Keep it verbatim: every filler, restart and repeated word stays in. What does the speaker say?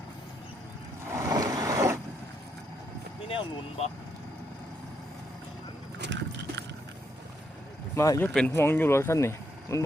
มีแนวหนุนบ่ มาอยู่เป็นห่วงอยู่รถคันนี้มัน